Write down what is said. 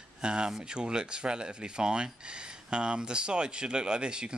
Which all looks relatively fine. The side should look like this. You can